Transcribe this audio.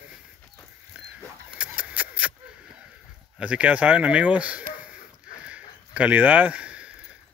Así que ya saben, amigos, calidad.